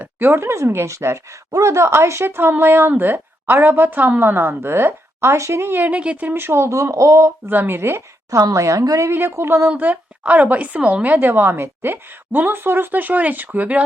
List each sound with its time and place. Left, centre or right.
0.0 s a woman's voice: right
5.7 s a woman's voice: right
6.3 s speech: right
7.4 s a woman's voice: right
8.3 s speech: right
9.0 s a woman's voice: right
9.6 s a woman's voice: right
11.3 s a woman's voice: right